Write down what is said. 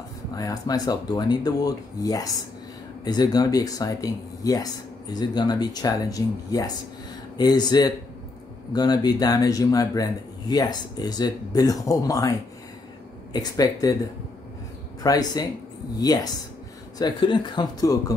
I asked myself, do I need the work? Yes. Is it going to be exciting? Yes. Is it going to be challenging? Yes. Is it going to be damaging my brand? Yes. Is it below my expected pricing? Yes. So I couldn't come to a